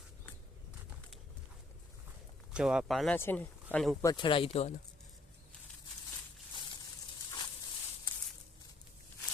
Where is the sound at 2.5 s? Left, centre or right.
Centre.